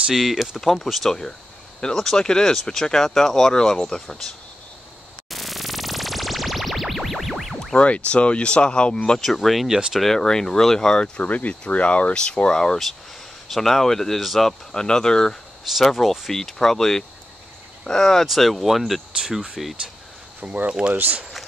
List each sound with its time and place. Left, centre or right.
0.1 s speech: centre
0.6 s speech: centre
1.8 s speech: centre
5.3 s music: centre
7.7 s speech: left
9.2 s speech: centre
11.1 s speech: left
13.5 s speech: centre
14.7 s speech: centre
15.8 s speech: centre
18.2 s speech: centre
19.1 s speech: centre
20.3 s speech: right